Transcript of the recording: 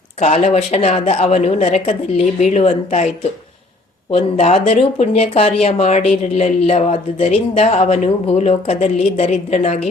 ಕಾಲವಶನಾದ ಅವನು ನರಕದಲ್ಲಿ ಬೀಳುವಂತಾಯಿತು. ಒಂದಾದರೂ ಪುಣ್ಯಕಾರ್ಯ ಮಾಡಿರಲಿಲ್ಲವಾದುದರಿಂದ ಅವನು ಭೂಲೋಕದಲ್ಲಿ ದರಿದ್ರನಾಗಿ.